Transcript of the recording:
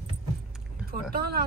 ఫోటోలు.